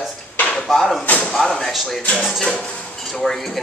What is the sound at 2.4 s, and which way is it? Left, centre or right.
Speech, centre.